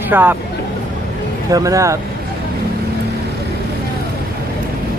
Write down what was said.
Shop coming up.